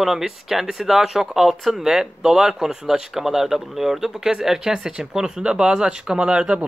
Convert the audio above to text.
Ekonomist. Kendisi daha çok altın ve dolar konusunda açıklamalarda bulunuyordu. Bu kez erken seçim konusunda bazı açıklamalarda bulundu.